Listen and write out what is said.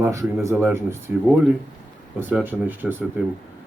Нашої незалежності і волі, освячений ще святим.